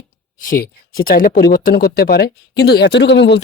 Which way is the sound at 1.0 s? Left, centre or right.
Left.